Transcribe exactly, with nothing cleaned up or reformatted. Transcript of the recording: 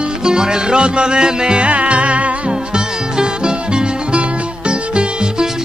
Por el roto de Mea.